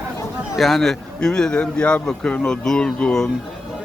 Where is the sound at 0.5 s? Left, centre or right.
Centre.